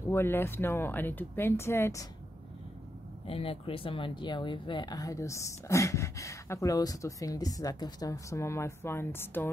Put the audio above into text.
What left now, I need to paint it and I create some idea with it. I had this, I could all sort of thing. This is like after some of my fun stone.